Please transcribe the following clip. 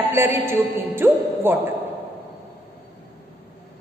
Capillary tube into water.